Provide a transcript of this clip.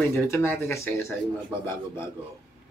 Ganito natin kasi sa yung magbabago-bago.